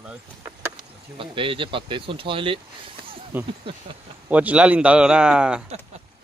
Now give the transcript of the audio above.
Bắt tế chứ bắt tế xuân choi li. 我只来领导了。